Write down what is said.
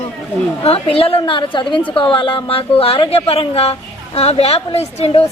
పిల్లలు ఉన్నారు, చదివించుకోవాలా. మాకు ఆరోగ్యపరంగా వ్యాపులు ఇచ్చిండు.